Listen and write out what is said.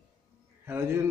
Halogen.